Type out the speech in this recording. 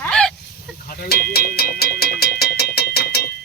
ঘাটালে গিয়ে রোজ রান্না করে দিই।